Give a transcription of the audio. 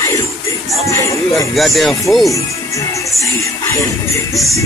You like a goddamn fool.